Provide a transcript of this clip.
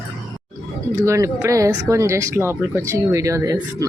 ఇదిగోండి, ఇప్పుడే వేసుకొని జస్ట్ లోపలికి వచ్చి వీడియో తీస్తున్నా.